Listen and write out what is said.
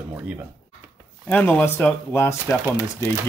More even. And the last step on this day